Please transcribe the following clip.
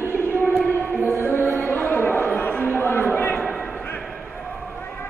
Удостоена.